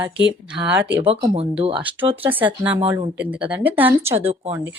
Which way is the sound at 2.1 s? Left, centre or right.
Centre.